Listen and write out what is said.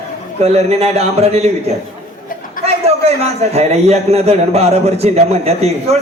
कलरने नाही, डांबराने लिहित्यात. काय दोघं माणसाचं? हायला एक ना धडण बाराबर चिंध्या म्हणत्या ते.